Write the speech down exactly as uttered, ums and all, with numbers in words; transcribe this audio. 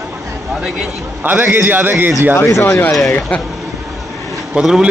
आधा केजी, आधा केजी, आधा केजी। अभी समझ में आ जाएगा। কত করে বললি?